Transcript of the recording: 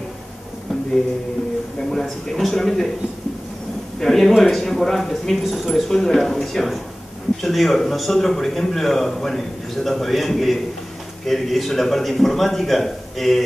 De ambulancistas. Y no solamente, pero había 9, sino cobraban 3.000 pesos sobre el sueldo de la comisión. Yo te digo, nosotros, por ejemplo, bueno, ya está Fabián, que es el que hizo la parte informática.